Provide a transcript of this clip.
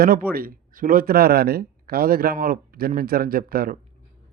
జనుపూడి సులోచనారాణి కాజ గ్రామంలో జన్మించారని చెప్తారు.